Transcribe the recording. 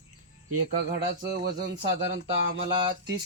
एका घडाचं वजन साधारणतः आम्हाला 30.